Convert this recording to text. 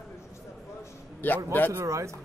Yeah, more to the right.